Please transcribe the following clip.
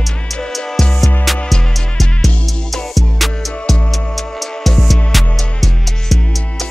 (no speech)